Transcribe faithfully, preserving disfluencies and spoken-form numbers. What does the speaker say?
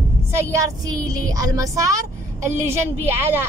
سيارتي للمسار اللي جنبي على.